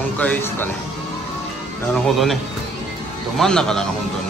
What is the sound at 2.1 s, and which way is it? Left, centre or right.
Speech, centre.